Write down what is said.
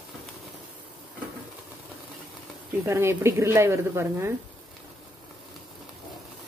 பாருங்க எப்படி கிரில் ஆகி வருது பாருங்க.